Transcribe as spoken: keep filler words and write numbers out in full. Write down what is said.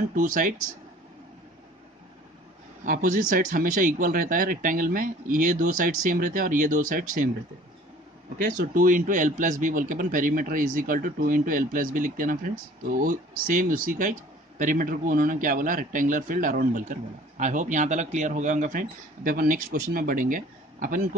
Two sides opposite sides हमेशा equal रहता है रेक्टेंगल में, ये दो साइड सेम रहते हैं और ये दो साइड सेम रहते हैं। Okay, so two into L plus B बोल के अपन perimeter is equal to two into L plus B लिखते हैं ना फ्रेंड्स, तो वो सेम उसी का ही पेरीमीटर को उन्होंने क्या बोला, rectangular field around बोलकर बोला। I hope यहाँ तक क्लियर हो गया होगा फ्रेंड। अभी अपन नेक्स्ट क्वेश्चन में बढ़ेंगे। अपन को।